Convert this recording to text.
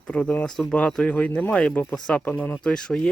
Правда, у нас тут багато його й немає, бо посапано на той, що є.